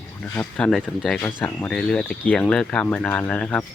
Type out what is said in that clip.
นะครับ ท่านใดสนใจก็สั่งมาได้เรื่อยตะเกียงเลิกทำไปนานแล้วนะครับ